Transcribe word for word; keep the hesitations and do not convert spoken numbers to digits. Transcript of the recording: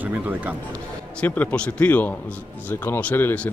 De campo. Siempre es positivo reconocer el escenario.